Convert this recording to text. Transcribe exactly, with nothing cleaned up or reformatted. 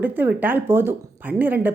முடித்து விட்டால் போதும். பன்னிரண்டு.